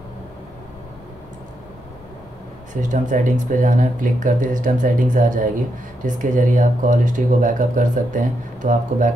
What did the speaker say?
System settings पे जाना है, क्लिक करते सिस्टम सेटिंग्स आ जाएगी, जिसके ज़रिए आप कॉल हिस्ट्री को बैकअप कर सकते हैं। तो आपको बैकअप।